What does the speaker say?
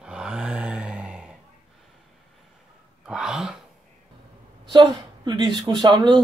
Nej. Hvad? Så blev de sgu samlet.